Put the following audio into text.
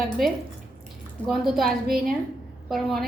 লাগবে, গন্ধ তো আসবেই না, বরং অনেক।